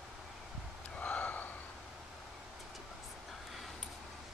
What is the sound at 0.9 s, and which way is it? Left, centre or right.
Gasp, left.